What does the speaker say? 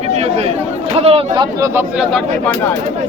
দিয়েছে, সাধারণ ছাত্র ছাত্রীরা চাকরি পায় নাই।